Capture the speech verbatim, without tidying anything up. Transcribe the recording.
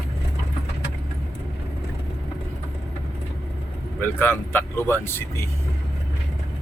Welcome, Tacloban City.